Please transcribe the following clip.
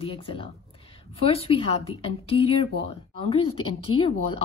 The axilla. First, we have the anterior wall. Boundaries of the anterior wall.